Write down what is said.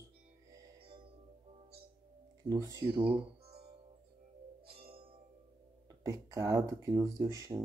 Que nos tirou do pecado, que nos deu chance.